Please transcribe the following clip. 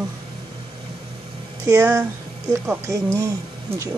Thiab ib qho qhiav nyeg ntsis.